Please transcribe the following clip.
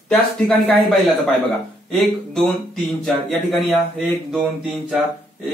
त्याच ठिकाणी काय आहे? बैलाचा पाय बघा, 1 2 3 4 या ठिकाणी या 1 2 3 4.